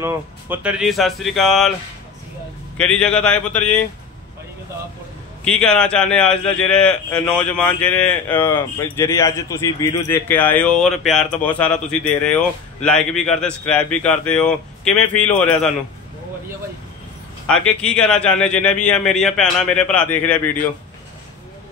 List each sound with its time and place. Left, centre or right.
0.0 s a man's voice: centre
3.0 s a man's voice: centre
5.6 s a man's voice: centre
17.5 s a man's voice: centre